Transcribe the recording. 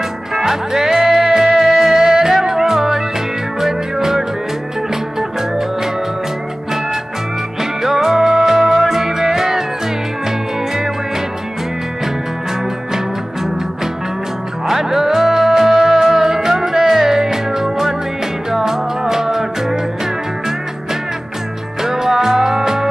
I said and wash you with your new love. You don't even see me here with you. I know someday you'll want me, darling. So I'll